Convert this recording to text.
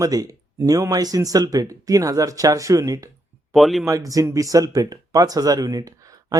मध्ये neomycin sulphate 3400 unit, polymyxin B sulphate 5000 unit.